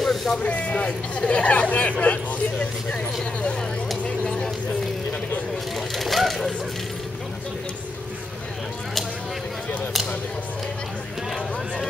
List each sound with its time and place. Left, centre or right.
0.0 s a sound: centre
0.4 s speech: left
5.8 s vehicle: centre